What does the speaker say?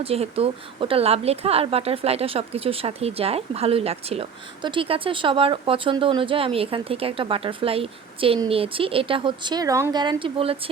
যেহেতু ওটা লাভ লেখা আর বাটারফ্লাইটা সব কিছুর সাথেই যায়, ভালোই লাগছিল। তো ঠিক আছে, সবার পছন্দ অনুযায়ী আমি এখান থেকে একটা বাটারফ্লাই চেন নিয়েছি। এটা হচ্ছে রং গ্যারান্টি বলেছে।